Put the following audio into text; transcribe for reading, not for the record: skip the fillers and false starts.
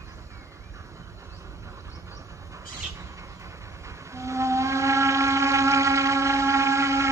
(no speech)